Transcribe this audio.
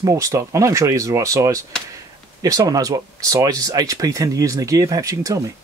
Small stock. I'm not even sure it is the right size. If someone knows what sizes HP tend to use in the gear, perhaps you can tell me.